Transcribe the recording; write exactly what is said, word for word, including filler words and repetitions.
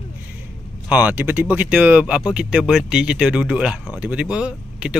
Ha, tiba-tiba kita apa kita berhenti, kita duduk lah. Ha, tiba-tiba kita